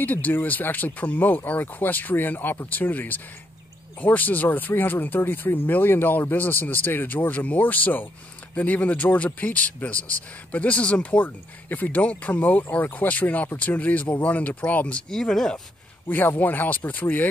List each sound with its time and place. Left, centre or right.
0.0 s speech: left
15.0 s speech: centre
16.1 s speech: left